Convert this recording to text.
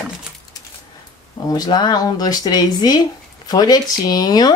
Vamos lá, 1, 2, 3 e folhetinho.